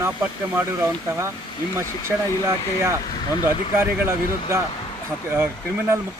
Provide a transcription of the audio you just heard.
ನಾಪತ್ತೆ ಮಾಡಿರುವಂತಹ ನಿಮ್ಮ ಶಿಕ್ಷಣ ಇಲಾಖೆಯ ಒಂದು ಅಧಿಕಾರಿಗಳ ವಿರುದ್ಧ ಕ್ರಿಮಿನಲ್.